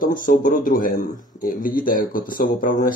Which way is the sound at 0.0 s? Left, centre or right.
Left.